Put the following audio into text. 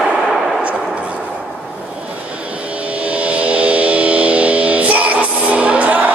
Ushobora kuduhindura. Fox!